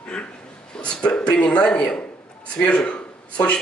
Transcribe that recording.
С приминанием свежих, сочных.